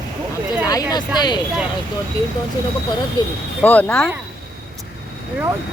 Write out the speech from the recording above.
आमचे लाईन असते, 200-200 लोक परत गेली. हो ना. रोज.